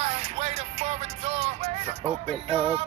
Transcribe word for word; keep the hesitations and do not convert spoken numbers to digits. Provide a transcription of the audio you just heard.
Waiting for a door. Open up.